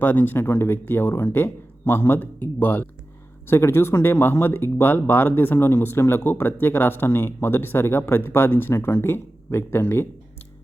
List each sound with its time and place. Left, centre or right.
0.0 s speech: left